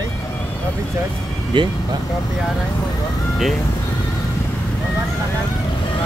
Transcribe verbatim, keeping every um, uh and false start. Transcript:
Kopi jos. Nggih, Pak. Kopi arang monggo. Nggih. Monggo silakan.